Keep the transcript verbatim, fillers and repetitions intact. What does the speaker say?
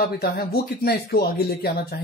पिता हैं वो कितना इसको आगे लेके आना चाहेंगे?